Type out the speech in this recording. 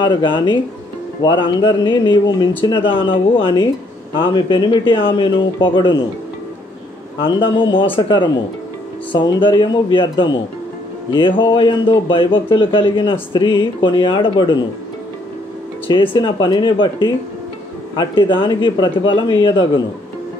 గాని వారందరినీ నీవు మించిన దానవు అని ఆమె పెనిమిటి ఆమెను పొగడును. అందము మోసకరము, సౌందర్యము వ్యర్థము. యెహోవాయందు భయభక్తులు కలిగిన స్త్రీ కొనియాడబడును. చేసిన పనిని బట్టి అట్టి దానికి ప్రతిఫలం ఇయ్యదగును.